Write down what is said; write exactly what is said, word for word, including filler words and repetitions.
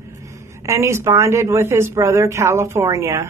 And he's bonded with his brother California.